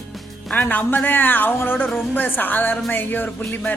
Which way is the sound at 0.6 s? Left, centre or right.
Left.